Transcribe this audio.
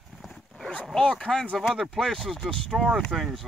There's all kinds of other places to store things.